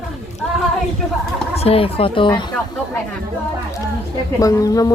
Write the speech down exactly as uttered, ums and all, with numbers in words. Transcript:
ใช่ขอตัว เบิ่งน้ำ